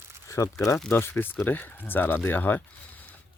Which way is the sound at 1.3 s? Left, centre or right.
Left.